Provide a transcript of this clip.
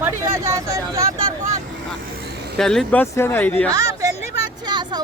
પડી જાય તો એનું જવાબદાર કોણ? પહેલી જ બસ છે ને આઈડિયા? હા, પહેલી વાત છે આ.